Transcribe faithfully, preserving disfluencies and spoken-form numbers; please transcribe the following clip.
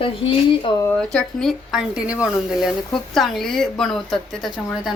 तर ही अ, चटणी आंटीने बनवून दिली आणि खूप चांगली बनवतात ते, त्याच्यामुळे त्यांना.